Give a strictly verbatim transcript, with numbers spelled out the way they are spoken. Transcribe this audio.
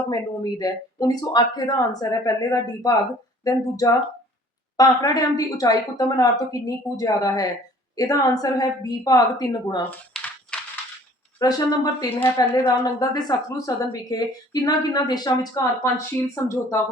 مینوں امید ہے۔ انی سو اٹھ ایہدا آنسر ہے پہلے دا ڈی بھاگ۔ Then دوجا، بھاکھڑا ڈیم دی اچائی قطب مینار توں کنی کو زیادہ ہے؟ ایہدا آنسر ہے بی بھاگ، تن گنا۔ پرشن نمبر تن ہے پہلے دا، ننگل دے ستلج سدن وکھے کنا کنا دیشاں وچکار پنچ شیل سمجھوتہ؟